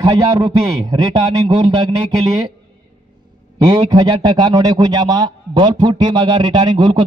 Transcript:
1000 रुपये रिटर्निंग गोल दागने के लिए 1000 टका नोडे को न्यामा। बोलपुर टीम अगर रिटर्निंग गोल को।